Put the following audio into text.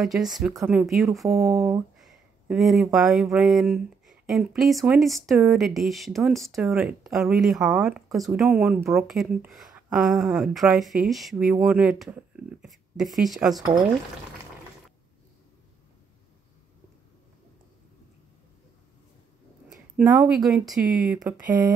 Just becoming beautiful, very vibrant. And please, when you stir the dish, don't stir it really hard, because we don't want broken dry fish. We wanted the fish as whole. Now we're going to prepare.